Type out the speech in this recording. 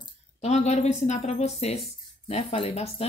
Então, agora eu vou ensinar para vocês, né? Falei bastante.